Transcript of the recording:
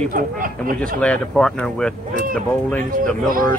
People, and we're just glad to partner with the Bowlings, the Millers,